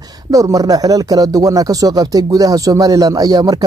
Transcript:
Dhowr marna xilal kala duwana kasoo qabtay gudaha Somaliland ayaa markaa.